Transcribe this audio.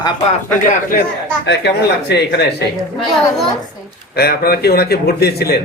আপা, আজকে যে আসলেন, কেমন লাগছে এখানে এসে? আপনারা কি ওনাকে ভোট দিয়েছিলেন?